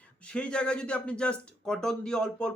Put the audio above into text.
সেই জায়গায় যদি আপনি জাস্ট কটন দিয়ে অল্প অল্প।